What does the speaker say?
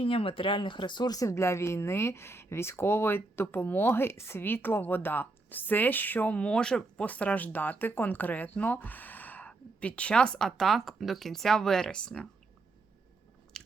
Матеріальних ресурсів для війни, військової допомоги, світло, вода. Все, що може постраждати конкретно під час атак до кінця вересня.